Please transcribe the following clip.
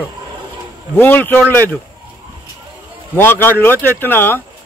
భూములు చూడలేదు. మోకాడు లోతెత్తిన.